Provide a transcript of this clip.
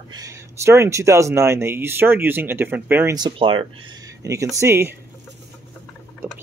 Starting in 2009, they started using a different bearing supplier. And you can see the